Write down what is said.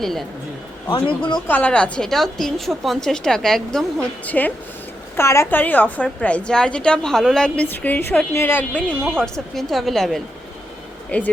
নিলেন। অনেকগুলো কালার আছে, এটাও 350 টাকা, একদম হচ্ছে কারাকারি অফার প্রাইস। যার যেটা ভালো লাগবে স্ক্রিনশট নিয়ে রাখবেন, ইমো হোয়াটসঅ্যাপ কিন্তু অ্যাভেলেবেল। এই যে।